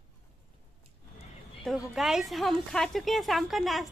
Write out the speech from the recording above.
तो गाइस हम खा चुके हैं शाम का नाश्ता।